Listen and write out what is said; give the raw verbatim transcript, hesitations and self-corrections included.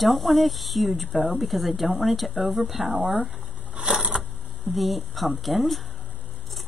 Don't want a huge bow because I don't want it to overpower the pumpkin.